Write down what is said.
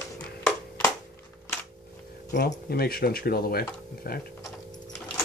Well, you make sure to unscrew it all the way, in fact.